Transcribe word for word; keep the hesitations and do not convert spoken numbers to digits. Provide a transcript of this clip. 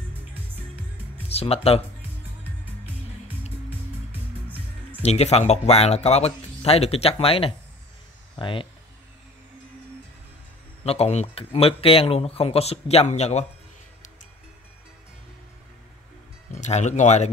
Smarter. Nhìn cái phần bọc vàng là các bác thấy được cái chất máy này. Đấy. Nó còn mới keng luôn, nó không có sức dâm nha các bác. Hàng nước ngoài là.